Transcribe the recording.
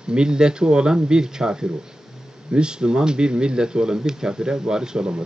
Milleti olan bir kafir o. Müslüman bir milleti olan bir kafire varis olamaz.